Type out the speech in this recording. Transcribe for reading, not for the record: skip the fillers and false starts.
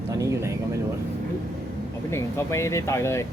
ตอนนี้อยู่ไหนก็ไม่รู้ อ๋อพี่หนึ่งก็ไม่ได้ต่อยเลย